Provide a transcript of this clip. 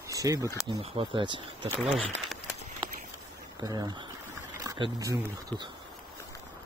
Щей бы тут не нахватать. Так лажу. Прям как в джунглях тут.